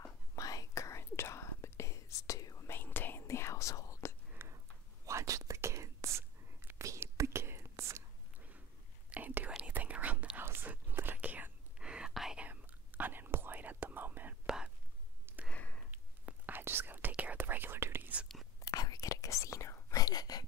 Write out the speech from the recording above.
My current job is to maintain the household, watch the kids, feed the kids, and do anything around the house that I can. I am unemployed at the moment, but I just gotta take care of the regular duties. I work at a casino.